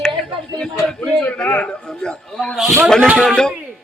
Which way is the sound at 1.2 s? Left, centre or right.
Left.